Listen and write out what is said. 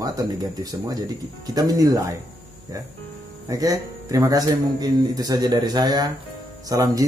Atau negatif semua, jadi kita menilai ya. Oke, terima kasih, mungkin itu saja dari saya. Salam.